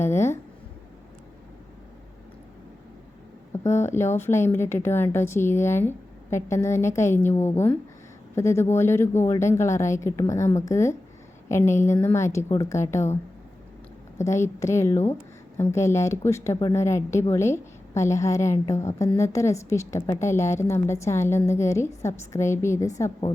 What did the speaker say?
അപ്പോൾ ലോ ഫ്ലെയിമിലിട്ടിട്ട് വേണം കേട്ടോ ചെയ്യാൻ, പെട്ടെന്ന് തന്നെ കരിഞ്ഞു പോകും. അപ്പോൾ ഇതുപോലെ ഒരു ഗോൾഡൻ കളറായി കിട്ടുമ്പോൾ നമുക്ക് എണ്ണയിൽ നിന്ന് മാറ്റി കൊടുക്കാം കേട്ടോ. അപ്പോൾ ഇതാ ഇത്രയേ ഉള്ളൂ. നമുക്ക് എല്ലാവർക്കും ഇഷ്ടപ്പെടുന്ന ഒരു അടിപൊളി പലഹാരമാണ് കേട്ടോ. അപ്പോൾ ഇന്നത്തെ റെസിപ്പി ഇഷ്ടപ്പെട്ട എല്ലാവരും നമ്മുടെ ചാനലൊന്ന് കയറി സബ്സ്ക്രൈബ് ചെയ്ത് സപ്പോർട്ട്.